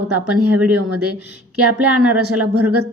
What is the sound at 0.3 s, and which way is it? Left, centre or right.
A woman's voice, right.